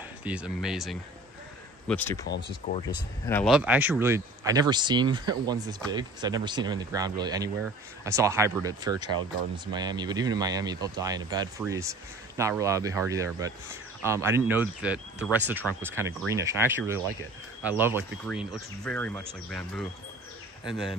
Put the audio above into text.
These amazing lipstick palms, just gorgeous. And I never seen ones this big because I've never seen them in the ground really anywhere. I saw a hybrid at Fairchild Gardens in Miami, but even in Miami, they'll die in a bad freeze. Not reliably hardy there, but I didn't know that the rest of the trunk was kind of greenish, and I actually really like it. I love like the green. It looks very much like bamboo. And then